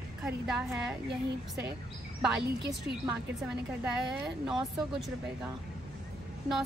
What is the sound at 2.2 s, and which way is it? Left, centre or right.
Speech, centre.